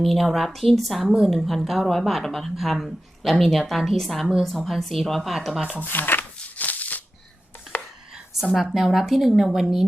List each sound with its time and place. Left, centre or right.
0.0 s a woman's voice: centre
5.8 s speech: left
6.4 s a sound: left
8.7 s a woman's voice: centre